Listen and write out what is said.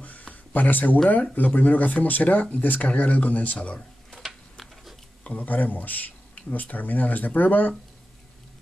Para asegurar, lo primero que hacemos será descargar el condensador. Colocaremos los terminales de prueba.